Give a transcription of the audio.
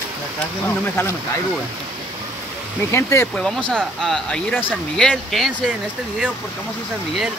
Ya casi no. No me jala, me caigo, güey. Mi gente, pues vamos a ir a San Miguel. Quédense en este video porque vamos a ir a San Miguel.